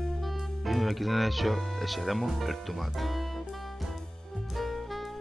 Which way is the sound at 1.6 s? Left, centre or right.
Centre.